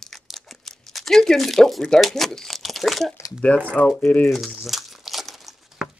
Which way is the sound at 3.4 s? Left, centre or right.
Left.